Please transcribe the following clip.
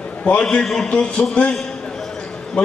Party గుర్తొస్తుంది.